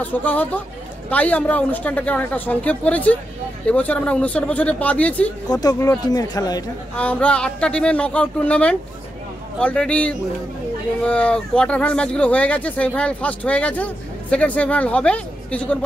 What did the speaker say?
শোকাহত, তাই আমরা অনুষ্ঠানটাকে অনেকটা সংক্ষেপ করেছি। এবছর আমরা 59 বছরে পা দিয়েছি। কতগুলো টিমের খেলা এটা? আমরা 8টা টিমের knockout tournament. Already quarter final ম্যাচগুলো হয়ে গেছে, সেমিফাইনাল ফার্স্ট হয়ে গেছে, সেকেন্ড সেমিফাইনাল হবে কিছুক্ষণ।